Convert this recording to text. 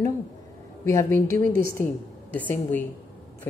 No, we have been doing this thing the same way.